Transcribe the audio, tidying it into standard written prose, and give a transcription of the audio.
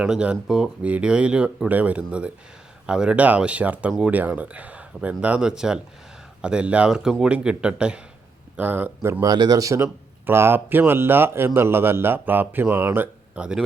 ഞാനിപ്പോൾ വീഡിയോയിലൂടെ വരുന്നത്. അവരുടെ ആവശ്യാർത്ഥം കൂടിയാണ്. അപ്പോൾ എന്താണെന്ന് വെച്ചാൽ അതെല്ലാവർക്കും കൂടി കിട്ടട്ടെ. നിർമ്മാല്യ ദർശനം പ്രാപ്യമല്ല എന്നുള്ളതല്ല, പ്രാപ്യമാണ്. അതിന്.